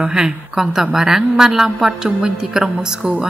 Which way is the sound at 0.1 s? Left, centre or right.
Centre.